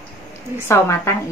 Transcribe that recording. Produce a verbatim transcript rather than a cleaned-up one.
Sawo matang.